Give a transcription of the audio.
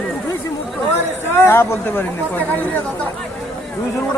তা বলতে পারি না।